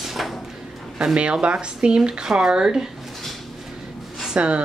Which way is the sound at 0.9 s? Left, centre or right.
Right.